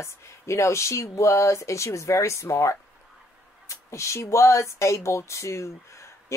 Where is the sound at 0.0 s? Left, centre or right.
Left.